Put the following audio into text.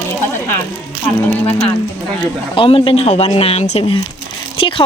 เขาจะทานตรงนี้มาทานเป็นน้ำ อ๋อ มันเป็นเถาวัลย์น้ำใช่ไหมคะที่เขา